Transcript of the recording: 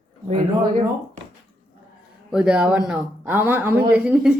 ওই দেখ, আবার নাও। আমি বেশি নিয়েছি।